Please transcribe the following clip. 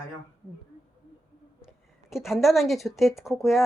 이렇게 단단한 게 좋대, 코코야.